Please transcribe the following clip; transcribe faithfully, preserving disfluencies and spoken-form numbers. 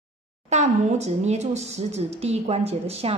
大拇指捏住食指第一关节的下。